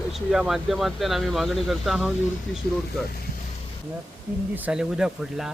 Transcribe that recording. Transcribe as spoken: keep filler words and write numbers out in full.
अशी ह्या माध्यमांतल्यान आमी मागणी करता. हांव निवृत्ती शिरोडकर. हांगा तीन दीस जाले उदक फुटला.